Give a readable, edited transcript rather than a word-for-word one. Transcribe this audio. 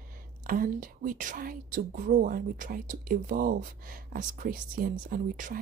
And we try to grow and we try to evolve as Christians, and we try.